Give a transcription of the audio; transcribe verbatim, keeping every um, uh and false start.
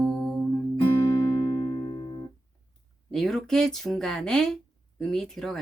네, 이렇게 중간에 음이 들어갈.